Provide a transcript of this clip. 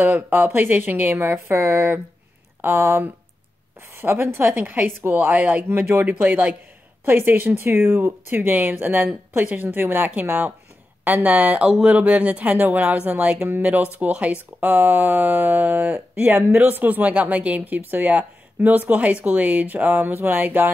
A PlayStation gamer for up until I think high school. I like majority played like PlayStation 2 games, and then PlayStation 3 when that came out, and then a little bit of Nintendo when I was in like middle school, high school. Yeah, middle school is when I got my GameCube. So yeah, middle school, high school age was when I got